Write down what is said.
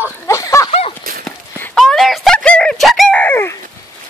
Oh, there's Tucker! Tucker!